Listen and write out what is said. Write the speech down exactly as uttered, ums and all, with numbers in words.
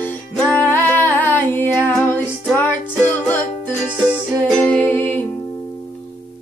My, how they start to look the same.